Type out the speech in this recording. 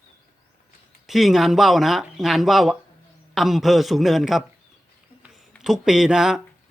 ที่งานว่าวนะ งานว่าว อำเภอสูงเนินครับ ทุกปีนะ